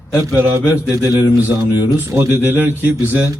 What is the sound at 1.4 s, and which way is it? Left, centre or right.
A man's voice, right.